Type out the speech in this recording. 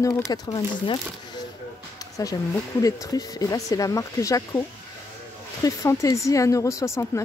1,99 €. Ça, j'aime beaucoup les truffes. Et là, c'est la marque Jaco. Truffe Fantasy, 1,69 €.